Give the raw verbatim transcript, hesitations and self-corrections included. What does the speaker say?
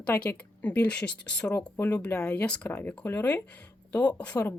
Так як більшість сорок полюбляє яскраві кольори, то фарбую.